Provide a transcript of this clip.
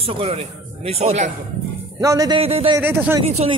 Hizo colores, lo hizo blanco. No, estas son distintas.